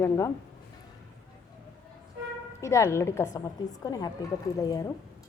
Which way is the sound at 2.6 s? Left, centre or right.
Centre.